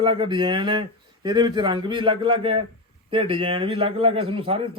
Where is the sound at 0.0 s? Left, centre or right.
Centre.